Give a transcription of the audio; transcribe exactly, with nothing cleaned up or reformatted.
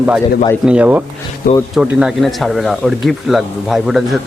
বাজারে বাইক নিয়ে যাবো, তো চটি না কিনে ছাড়বে না, ওর গিফট লাগবে। ভাইফোঁটা দিতে।